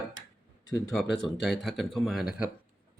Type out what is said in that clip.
ชื่นชอบและสนใจทักกันเข้ามานะครับ